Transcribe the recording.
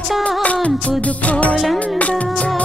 தான் புது கோலந்தான்.